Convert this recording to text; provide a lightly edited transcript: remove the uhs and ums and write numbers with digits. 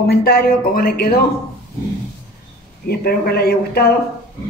Comentario cómo le quedó y espero que le haya gustado.